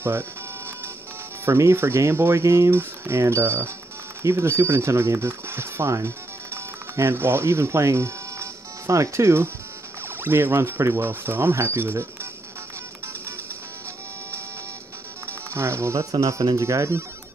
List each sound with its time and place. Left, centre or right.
1.4 s speech: right
15.5 s speech: right